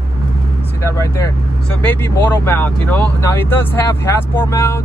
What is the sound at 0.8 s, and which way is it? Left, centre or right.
Speech, centre.